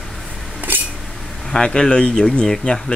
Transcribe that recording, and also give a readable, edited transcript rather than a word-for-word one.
Hai cái ly giữ nhiệt nha, ly.